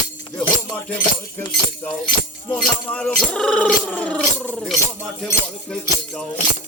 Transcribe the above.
দেহ মাঠে বল খেলতে চাও, মন আমার দেহ মাঠে বল খেলতে চাও।